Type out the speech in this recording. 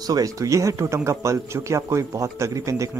So guys, तो ये है टोटम का पल्प, जो कि आपको एक बहुत तगड़ी पेन देखने।